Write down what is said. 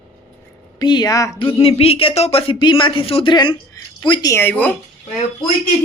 ભી, હા, દૂધની ભી કેતો, પછી ભીમાંથી સુધરે ને પૂતી આવ્યો. પૂઈતી.